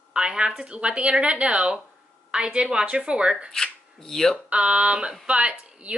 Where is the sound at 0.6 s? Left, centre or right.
Right.